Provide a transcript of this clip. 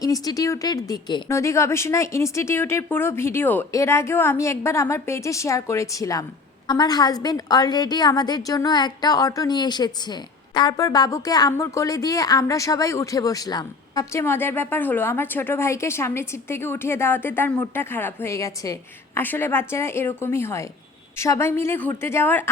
ইনস্টিটিউটের দিকে। নদী গবেষণা ইনস্টিটিউটের পুরো ভিডিও এর আগেও আমি একবার আমার পেজে শেয়ার করেছিলাম। আমার হাজবেন্ড অলরেডি আমাদের জন্য একটা অটো নিয়ে এসেছে। তারপর বাবুকে আম্মুর কোলে দিয়ে আমরা সবাই উঠে বসলাম। সবচেয়ে মজার ব্যাপার হলো, আমার ছোট ভাইকে সামনের সিট থেকে উঠিয়ে দেওয়াতে তার মুডটা খারাপ হয়ে গেছে। আসলে বাচ্চারা এরকমই হয়। সবাই মিলে ঘুরতে যাওয়ার।